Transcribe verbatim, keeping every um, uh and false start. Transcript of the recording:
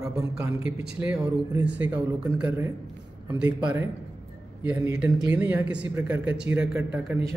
अब हम कान के पिछले और ऊपरी हिस्से का अवलोकन कर रहे हैं। हम देख पा रहे हैं यह neat and clean है, यहाँ किसी प्रकार का चीरा, कट, टाका निशान।